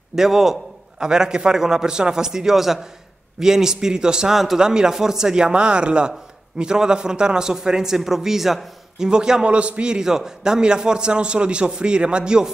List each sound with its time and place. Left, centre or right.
0.1 s a man's voice: centre